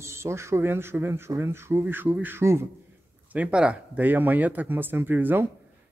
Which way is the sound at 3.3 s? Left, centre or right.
Right.